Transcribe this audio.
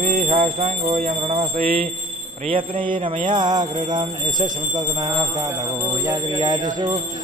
साष्टाङ्गोऽयं प्रणमस्ते। प्रयत्नेन मया कृतं यस्य स्मृतनामस्तादवोजाक्रियादिषु।